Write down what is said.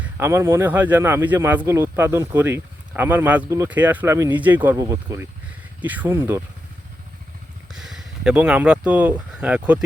আমার মনে হয় যেন আমি যে মাছগুলো উৎপাদন করি, আমার মাছগুলো খেয়ে আসলে আমি নিজেই গর্ববোধ করি, কি সুন্দর। এবং আমরা তো ক্ষতি।